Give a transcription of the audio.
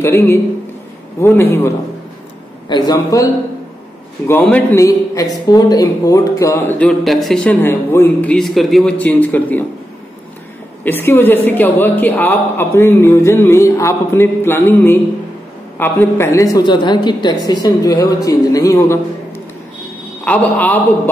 करेंगे वो नहीं हो रहा। एग्जाम्पल, गवर्नमेंट ने एक्सपोर्ट इंपोर्ट का जो टैक्सेशन है वो इंक्रीज कर दिया, वो चेंज कर दिया। इसकी वजह से क्या हुआ कि आप अपने नियोजन में, आप अपने प्लानिंग में आपने पहले सोचा था कि टैक्सेशन जो है वो चेंज नहीं होगा। अब आप